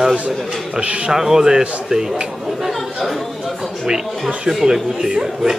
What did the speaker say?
Has a Charolais steak. Oui, monsieur pourrait goûter. Oui.